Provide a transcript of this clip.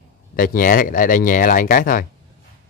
Đè nhẹ lại một cái thôi.